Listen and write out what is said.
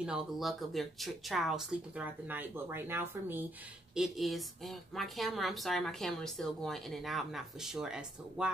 The luck of their child sleeping throughout the night. But right now for me, it is my camera. I'm sorry, my camera is still going in and out. I'm not for sure as to why.